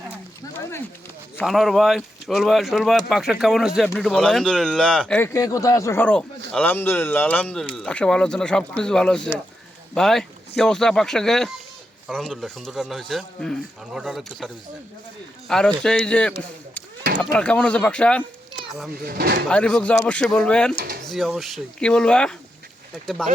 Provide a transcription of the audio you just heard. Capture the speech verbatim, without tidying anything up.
সানোয়ার ভাই, সোহেল ভাই, সোহেল ভাই, পাকশাক কেমন হচ্ছে আপনি একটু বলেন। আলহামদুলিল্লাহ। এই কে কোথায় আছো সরো। আলহামদুলিল্লাহ, আলহামদুলিল্লাহ। পাকশাক ভালো হচ্ছে না? সব কিছু ভালো হচ্ছে। ভাই, কি অবস্থা পাকশাকে? আলহামদুলিল্লাহ, সুন্দর রান্না হয়েছে। হোটেল একটু সার্ভিস দেন। আর হচ্ছে এই যে আপনার কেমন হচ্ছে পাকশাক? আলহামদুলিল্লাহ। আরিফ অবশ্যই বলবেন। জি অবশ্যই। কি বলবা? একটা।